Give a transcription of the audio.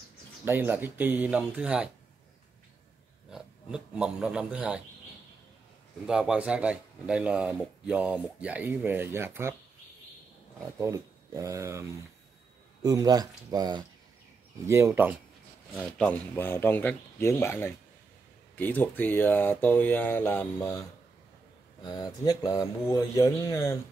Đây là cái chi năm thứ hai, nứt mầm ra năm thứ hai. Chúng ta quan sát đây, đây là một giò một dãy về gia pháp. Tôi được ươm ra và gieo trồng, trồng vào trong các giếng bản này. Kỹ thuật thì tôi làm thứ nhất là mua giếng.